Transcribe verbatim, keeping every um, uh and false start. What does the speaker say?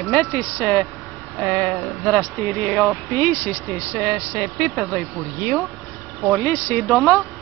Με τις ε, ε, δραστηριοποιήσεις της ε, σε επίπεδο Υπουργείου, πολύ σύντομα.